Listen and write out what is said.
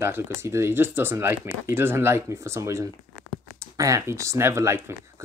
That because he just doesn't like me. He doesn't like me for some reason. And he just never liked me.